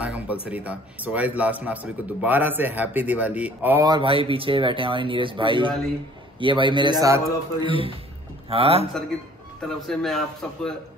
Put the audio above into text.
Compulsory था। So guys last में आप सभी को दोबारा से हैप्पी दिवाली। और भाई पीछे बैठे हैं हमारे नीरज भाई, ये भाई मेरे साथ। हाँ सर की तरफ से मैं आप सबको।